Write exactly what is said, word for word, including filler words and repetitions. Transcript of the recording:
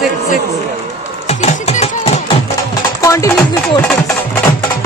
Six six. Continuously four six.